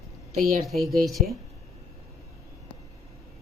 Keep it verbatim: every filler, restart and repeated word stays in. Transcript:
તૈયાર થઈ ગઈ છે.